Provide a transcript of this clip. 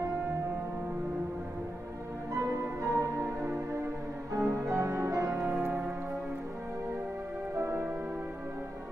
(no speech)